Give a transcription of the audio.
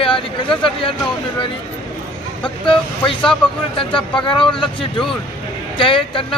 आणि कशासाठी यांना उमेदवारी? फक्त पैसा बघून त्यांच्या पगारावर लक्ष ठेवून ते त्यांना.